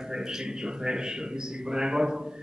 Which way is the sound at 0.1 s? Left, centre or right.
Centre.